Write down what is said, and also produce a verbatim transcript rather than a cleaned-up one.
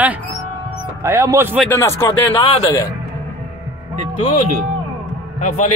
Aí a moça foi dando as coordenadas, velho. E tudo. Aí eu falei.